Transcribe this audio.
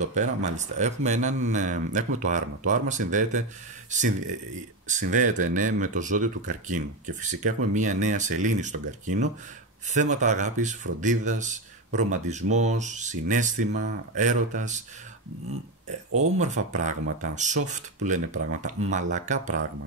Πέρα, μάλιστα, έχουμε το άρμα. Το άρμα συνδέεται, ναι, με το ζώδιο του καρκίνου και φυσικά έχουμε μία νέα σελήνη στον καρκίνο. Θέματα αγάπης, φροντίδας, ρομαντισμός, συναίσθημα, έρωτας, όμορφα πράγματα, soft που λένε πράγματα, μαλακά πράγματα.